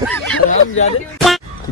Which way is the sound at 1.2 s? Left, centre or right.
Centre.